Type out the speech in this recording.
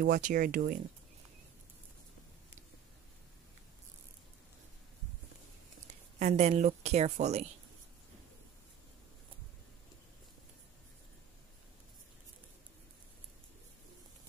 What you're doing. And then look carefully.